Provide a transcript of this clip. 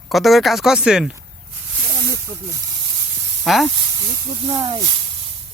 কত করে কাজ করছেন? হ্যাঁ। নাই।